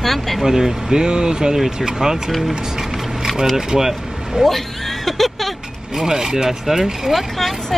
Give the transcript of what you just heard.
Something. Whether it's bills, whether it's your concerts, whether what? What? What? Did I stutter? What concert?